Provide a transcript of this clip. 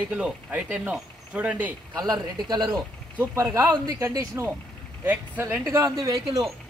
Vehicle i10 చూడండి, colour red colour, super గా ఉంది, కండిషను ఎక్సలెంట్ గా ఉంది వెహికల్.